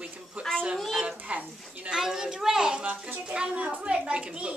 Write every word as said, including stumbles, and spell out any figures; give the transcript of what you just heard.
We can put some I need- uh, pen, you know, the I need red. board marker. I need red, but We can put